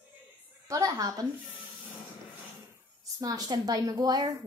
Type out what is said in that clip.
But it happened. Smashed in by Maguire.